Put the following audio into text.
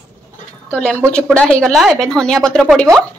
ତ ଲେମ୍ବୁ ଚିପୁଡ଼ା ହେଇଗଲା, ଏବେ ଧନିଆ ପତ୍ର ପଡ଼ିବ।